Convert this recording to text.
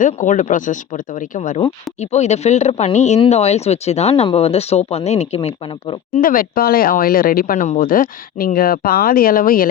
Gold process பொறுத்த வரைக்கும் வரும். இப்போது இதை ஃபில்டர் பண்ணி இந்த ஆயில்ஸ் வச்சு தான் நம்ம வந்து சோப் வந்து இன்றைக்கி மேக் பண்ண போகிறோம். இந்த வெட்பாலை ஆயிலை ரெடி பண்ணும்போது நீங்கள் பாதி அளவு